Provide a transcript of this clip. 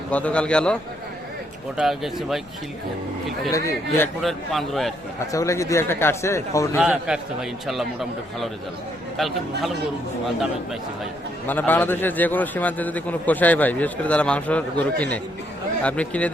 গতকাল গেল। ওটা গেছে ভাই খিলক্ষেত। ওগুলা কি? এয়ারপোর্টের পান্দ্র আর কি। আচ্ছা, ওগুলা কি দুই একটা কাটছে খবর নিয়েছেন? হ্যাঁ, কাটছে ভাই, ইনশাল্লাহ মোটামুটি ভালো রেজাল্ট। কালকে ভালো গরু দামে পাইছি ভাই। মানে বাংলাদেশের যে কোনো সীমান্তে যদি কোনো কষাই ভাই, বিশেষ করে যারা মাংস গরু কিনে, আপনি কিনে।